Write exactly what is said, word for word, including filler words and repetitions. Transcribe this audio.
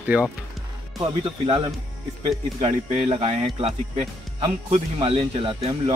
सकते हो आप। तो अभी तो फिलहाल हम इस पे इस गाड़ी पे लगाए हैं क्लासिक पे। हम खुद हिमालयन चलाते हैं, हम।